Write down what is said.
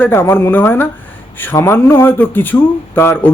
এটা আমার মনে হয় না। সামান্য হয়তো কিছু তার।